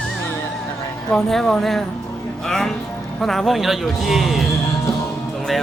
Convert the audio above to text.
บอกแน่บอกแน่ หัวหน้าวง ตอนนี้เราอยู่ที่ โรงแรม